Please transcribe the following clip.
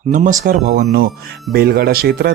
नमस्कार भावांनो, बैलगाडा क्षेत्रात.